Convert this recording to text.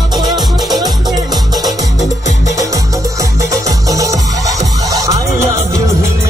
I love you.